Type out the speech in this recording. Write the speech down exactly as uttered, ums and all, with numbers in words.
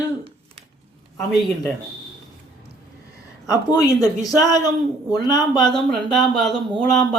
அமைகின்றன. அப்போது இந்த விசாகம் ஒன்றாம் பாதம், ரெண்டாம் பாதம், மூணாம்.